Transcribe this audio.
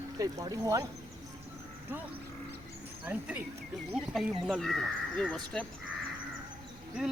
கை பாடி 1 2 and 3. இந்த கை முன்னால் இருக்கணும். இது ஒரு ஸ்டெப்.